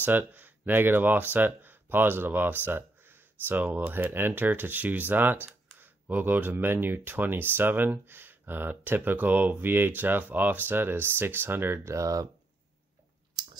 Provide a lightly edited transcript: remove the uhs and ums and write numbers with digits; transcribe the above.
Negative offset, positive offset. So we'll hit enter to choose that. We'll go to menu 27. Typical VHF offset is 600.